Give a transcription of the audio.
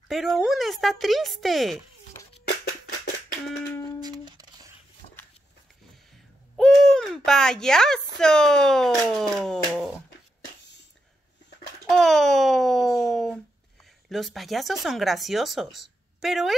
Pero aún está triste. ¡Un payaso! ¡Oh! Los payasos son graciosos, pero